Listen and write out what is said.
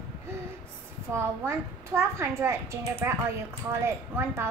For 1200 gingerbread, or you call it 1000.